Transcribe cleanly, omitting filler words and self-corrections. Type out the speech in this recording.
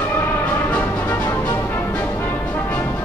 (no speech)